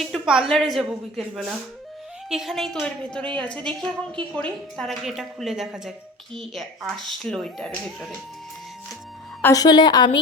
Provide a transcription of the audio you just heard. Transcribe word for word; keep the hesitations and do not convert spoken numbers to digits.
একটু পার্লারে যাবো বিকেলবেলা, এখানেই তো এর ভেতরেই আছে। দেখি এখন কি করি, তার আগে এটা খুলে দেখা যাক কি আসলো এটার ভেতরে। আসলে আমি।